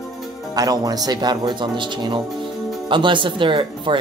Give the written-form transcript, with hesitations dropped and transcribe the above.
I don't want to say bad words on this channel. Unless if they're for